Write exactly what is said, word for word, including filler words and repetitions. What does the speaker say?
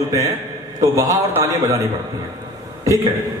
बोलते हैं तो वहां और तालियां बजानी पड़ती हैं, ठीक है।